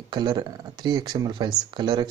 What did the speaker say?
Color 3 XML files, color.